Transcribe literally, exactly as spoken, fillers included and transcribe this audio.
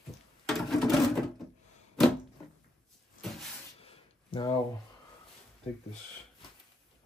Now, take this.